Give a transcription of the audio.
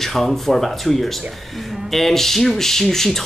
Cheng for about 2 years. And she.